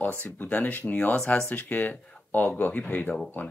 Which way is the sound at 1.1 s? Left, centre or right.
Centre.